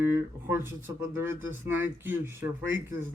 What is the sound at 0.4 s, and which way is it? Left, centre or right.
Speech, centre.